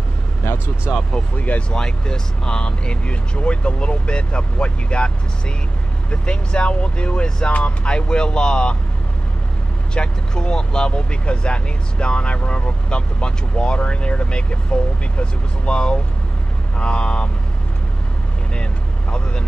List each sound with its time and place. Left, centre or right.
0.4 s vehicle: left
1.1 s speech: left
1.7 s speech: centre
7.4 s speech: left
9.9 s speech: left
18.5 s speech: left